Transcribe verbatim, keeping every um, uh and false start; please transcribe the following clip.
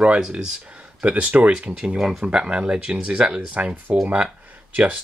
Rises, but the stories continue on from Batman Legends, exactly the same format, just